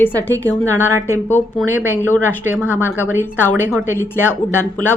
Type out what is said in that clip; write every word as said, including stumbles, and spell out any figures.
साठी घेऊन जाणारा टेम्पो पुणे बेंगलोर राष्ट्रीय महामार्गावरील तावडे हॉटेल इथल्या उड्डाणपुलावर.